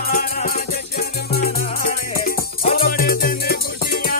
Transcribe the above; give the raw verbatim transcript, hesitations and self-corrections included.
जश्न मनाने, ओ बड़े दिन खुशियां।